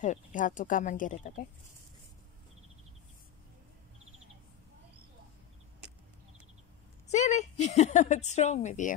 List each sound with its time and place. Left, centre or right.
0.0 s speech: left
7.1 s a woman's voice: left